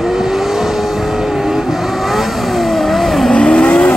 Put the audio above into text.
(no speech)